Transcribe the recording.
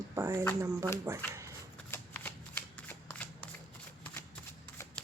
Pile number 1.